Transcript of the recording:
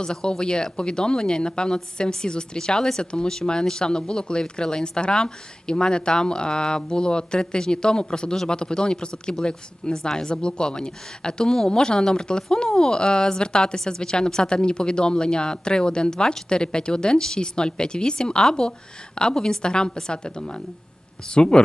Заховує повідомлення, і, напевно, з цим всі зустрічалися, тому що в мене нещодавно було, коли я відкрила Інстаграм, і в мене там було 3 тижні тому просто дуже багато повідомлень, просто такі були, як, не знаю, заблоковані. Тому можна на номер телефону звертатися, звичайно, писати мені повідомлення 312 451 6058 або в Інстаграм писати до мене. Супер.